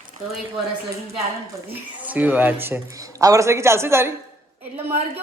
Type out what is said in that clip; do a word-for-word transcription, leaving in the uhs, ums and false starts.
તો એક વર્ષ લગીન ચાલે ને પછી. શું વાત છે! આ વર્ષ લગી ચાલશે તારી? એટલે મારે.